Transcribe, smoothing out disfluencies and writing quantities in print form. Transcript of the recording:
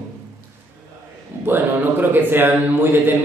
Bueno, no creo que sean muy determinantes.